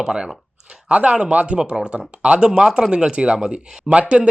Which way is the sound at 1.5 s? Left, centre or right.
Right.